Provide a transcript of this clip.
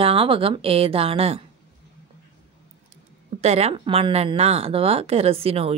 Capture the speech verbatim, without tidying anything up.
ദ്രാവകം ഏതാണ്? ഉത്തരം മണ്ണെണ്ണ അഥവാ കെറസിൻ ഓയിൽ.